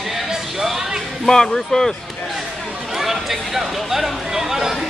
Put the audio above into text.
Come on, Rufus. Don't let him take you down. Don't let him. Don't let him.